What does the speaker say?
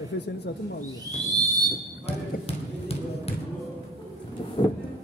Efe seni satın mı alıyor?